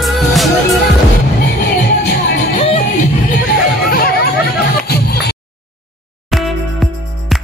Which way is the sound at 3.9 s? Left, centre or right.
Left.